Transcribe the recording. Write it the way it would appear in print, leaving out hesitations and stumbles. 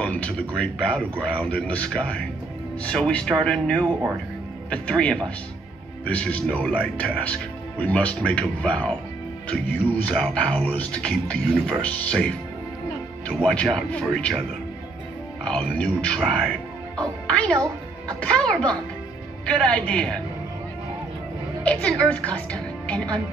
To the great battleground in the sky. So we start a new order, the three of us. This is no light task. We must make a vow to use our powers to keep the universe safe, to watch out for each other. Our new tribe. Oh, I know. A power bump. Good idea. It's an Earth custom, and